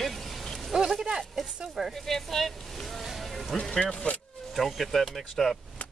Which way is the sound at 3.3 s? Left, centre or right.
Centre.